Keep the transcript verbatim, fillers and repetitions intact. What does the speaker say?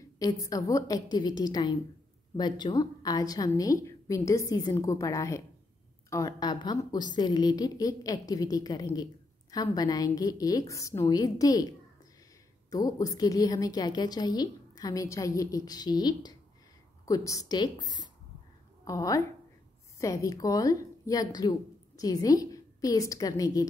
It's our activity time. बच्चों, आज हमने विंटर सीजन को पढ़ा है और अब हम उससे रिलेटेड एक एक्टिविटी करेंगे। हम बनाएंगे एक स्नोई डे। तो उसके लिए हमें क्या क्या चाहिए? हमें चाहिए एक शीट, कुछ स्टिक्स और फेविकॉल या ग्लू, चीज़ें पेस्ट करने के लिए।